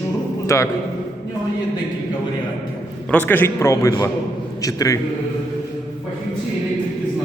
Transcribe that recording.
Групу. Так. В нього є декілька варіантів. Розкажіть про обидва. Чи три. Фахівці електрики знають.